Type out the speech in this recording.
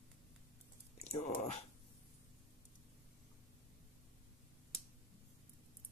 Oh.